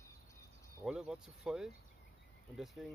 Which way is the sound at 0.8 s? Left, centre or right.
Centre.